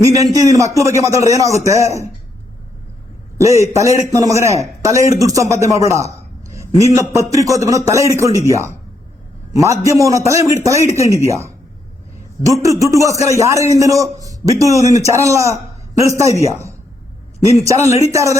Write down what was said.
ನಿನ್ನ ಹೆಂಡತಿ, ನಿನ್ನ ಮಕ್ಳ ಬಗ್ಗೆ ಮಾತಾಡ್ರೆ ಏನಾಗುತ್ತೆ? ಲೇ ತಲೆ ಹಿಡಿಕ್ ನನ್ನ ಮಗನೇ, ತಲೆ ಹಿಡಿದು ದುಡ್ಡು ಸಂಪಾದನೆ ಮಾಡಬೇಡ. ನಿನ್ನ ಪತ್ರಿಕೋದ್ಯಮನ ತಲೆ ಹಿಡ್ಕೊಂಡಿದ್ಯಾ, ಮಾಧ್ಯಮವನ್ನ ತಲೆ ಹಿಡ್ಕೊಂಡಿದ್ಯಾ. ದುಡ್ಡುಗೋಸ್ಕರ ಯಾರಿಂದನೂ ಬಿದ್ದು ನಿನ್ನ ಚಾನೆಲ್ನ ನಡೆಸ್ತಾ ಇದೀಯಾ. ನಿನ್ನ ಚಾನಲ್ ನಡೀತಾ ಇರೋದೇ.